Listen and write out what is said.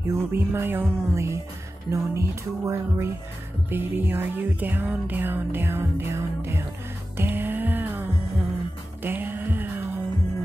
You'll be my only, no need to worry. Baby, are you down, down, down, down, down, down, down?